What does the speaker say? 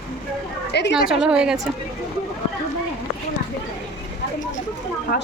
না চলো, হয়ে গেছে।